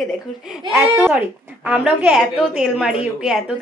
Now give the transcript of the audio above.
দেখুন এত, সরি, আমরা ওকে এত তেল মারি, ওকে এত।